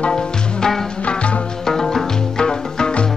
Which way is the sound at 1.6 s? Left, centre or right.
Centre.